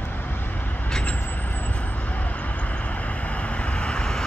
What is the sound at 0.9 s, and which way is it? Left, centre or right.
Vehicle, left.